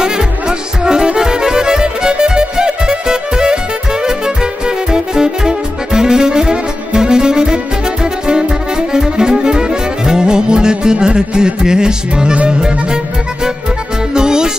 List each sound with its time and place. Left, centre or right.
0.0 s music: centre